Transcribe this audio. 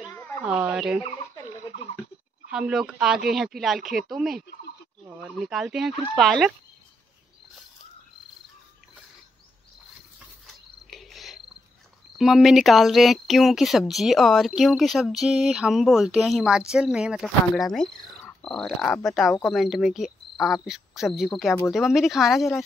और हम लोग आ गए हैं फिलहाल खेतों में और निकालते हैं फिर पालक। मम्मी निकाल रहे हैं क्यों की सब्जी, और क्यों की सब्जी हम बोलते हैं हिमाचल में, मतलब कांगड़ा में। और आप बताओ कमेंट में कि आप इस सब्जी को क्या बोलते हैं। मम्मी दिखाना जरा।